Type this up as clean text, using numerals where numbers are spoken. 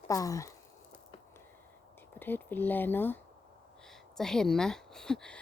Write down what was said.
ป่า ที่ประเทศฟินแลนด์เนาะ จะเห็นไหม